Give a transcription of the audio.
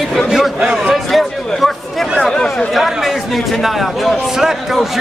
Jūs tos stiprākos jūs armiju iznīcinājāt, slepkavas.